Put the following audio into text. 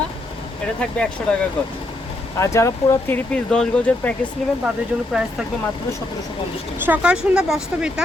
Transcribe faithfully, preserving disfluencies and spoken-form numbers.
এটা থাকবে একশো টাকা গজ। আর যারা পুরো থ্রি পিস দশ গজের প্যাকেজ নেবেন, তাদের জন্য প্রাইস থাকবে মাত্র সতেরোশো পঞ্চাশ টাকা। সকাল সন্ধ্যা বস্ত্রবিতান।